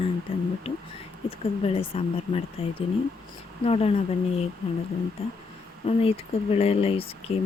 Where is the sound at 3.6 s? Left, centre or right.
Centre.